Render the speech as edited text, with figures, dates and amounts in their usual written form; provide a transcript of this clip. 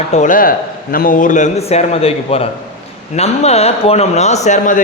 ஆட்டோவில் நம்ம ஊர்லேருந்து சேர்மாதேவிக்கு போகிறார். நம்ம போனோம்னா சேர்மாதேவி.